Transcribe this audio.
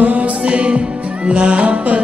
से लापता।